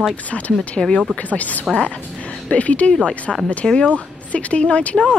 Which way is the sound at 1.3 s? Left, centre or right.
Left.